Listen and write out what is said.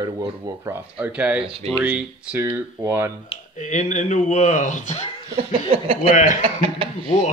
To World of Warcraft. Okay, 3, 2, 1. In a world where